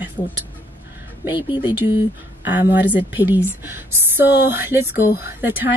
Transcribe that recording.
I thought maybe they do what is it, pedis. So let's go. The time.